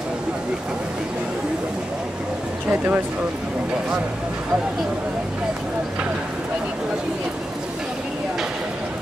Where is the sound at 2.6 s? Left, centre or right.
Centre.